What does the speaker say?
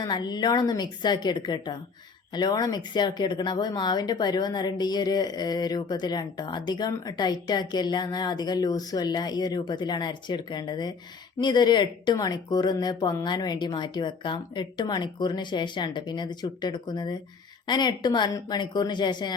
നല്ലോണം ഒന്ന് മിക്സാക്കി എടുക്കുക കേട്ടോ. നല്ലോണം മിക്സ് ആക്കി എടുക്കണം. അപ്പോൾ മാവിന്റെ പരുവം എന്ന് പറയുന്നത് ഈ ഒരു രൂപത്തിലാണ് കേട്ടോ. അധികം ടൈറ്റാക്കിയല്ല, എന്നാൽ അധികം ലൂസും അല്ല. ഈ ഒരു രൂപത്തിലാണ് അരച്ചെടുക്കേണ്ടത്. ഇനി ഇതൊരു 8 മണിക്കൂർ ഒന്ന് പൊങ്ങാൻ വേണ്ടി മാറ്റി വെക്കാം. 8 മണിക്കൂറിന് ശേഷമാണ് പിന്നെ അത് ചുട്ടെടുക്കുന്നത്. അങ്ങനെ 8 മണിക്കൂറിന് ശേഷം.